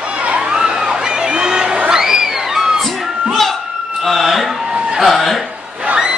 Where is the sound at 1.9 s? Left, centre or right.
Centre.